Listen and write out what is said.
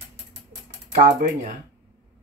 Cover niya.